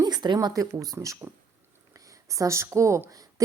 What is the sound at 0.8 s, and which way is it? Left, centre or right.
Speech, right.